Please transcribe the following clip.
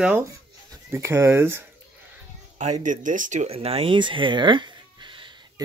Because I did this to Anai's hair.